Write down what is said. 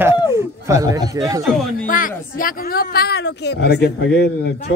Ya con no paga lo que... Para que pague el.